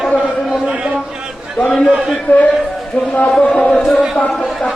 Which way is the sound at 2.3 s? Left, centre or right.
Left.